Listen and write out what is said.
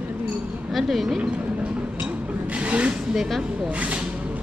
අඩුයිනේ. 32ක් ඕන.